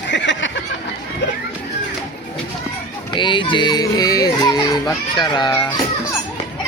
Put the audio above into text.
এই যে বাচ্চারা।